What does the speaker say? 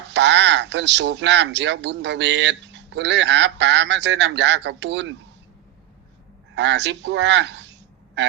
ปลาเพิ่นสูบน้ำเสียวบุญพระเวทเพิ่นเลยหาปลามาใส่น้ำยาข้าวปุ้น50 กว่า